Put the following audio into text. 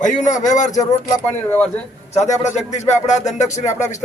ભાઈઓના વ્યવહાર છે, રોટલા પાણીનો વ્યવહાર છે. સાથે આપણા જગદીશભાઈ, આપણા દંડકશ્રી, આપણા વિસ્તાર.